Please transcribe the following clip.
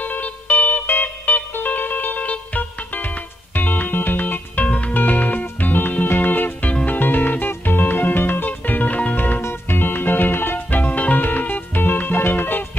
(no speech)